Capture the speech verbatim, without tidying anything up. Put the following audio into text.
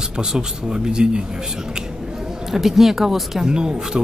Способствовал объединению все-таки. Объединение кого с кем? Ну, в то